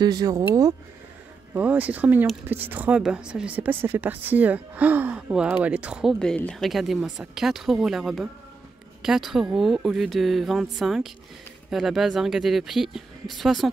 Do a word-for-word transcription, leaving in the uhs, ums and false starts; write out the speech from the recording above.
deux euros. Oh, c'est trop mignon. Petite robe. Ça, je sais pas si ça fait partie... Oh, waouh, elle est trop belle. Regardez-moi ça. quatre euros la robe. quatre euros au lieu de vingt-cinq. À la base, hein, regardez le prix. soixante.